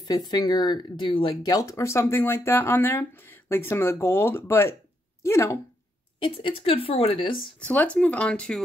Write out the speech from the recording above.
Fifth finger do like gelt or something like that on there, like some of the gold, but you know, it's good for what it is. So let's move on to